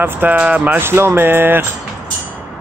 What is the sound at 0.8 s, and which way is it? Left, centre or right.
Speech, right.